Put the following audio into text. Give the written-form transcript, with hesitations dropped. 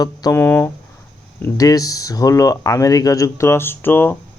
বৃহত্তম দেশ হলো আমেরিকা যুক্তরাষ্ট্র।